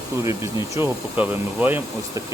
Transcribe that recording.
Тури без нічого, поки вимиваємо ось таке.